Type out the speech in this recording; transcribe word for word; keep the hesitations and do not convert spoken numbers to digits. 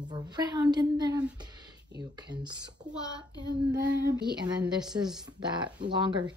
Move around in them. You can squat in them. And then this is that longer